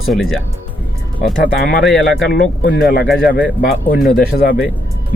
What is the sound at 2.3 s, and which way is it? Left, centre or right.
Speech, left.